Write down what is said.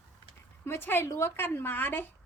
ไม่ใช่รั้วกั้นหมาเด้